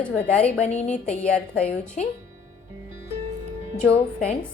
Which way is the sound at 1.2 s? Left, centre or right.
Centre.